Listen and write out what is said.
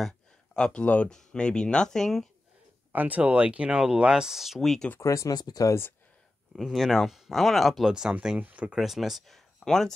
Upload maybe nothing until, like, you know, the last week of Christmas, because, you know, I want to upload something for Christmas. I wanted